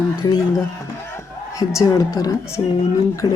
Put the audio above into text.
ಅಂತೇಳಿ ಹಿಂಗೆ ಹೆಜ್ಜೆ ಆಡ್ತಾರೆ. ಸೊ ಒಂದೊಂದು ಕಡೆ.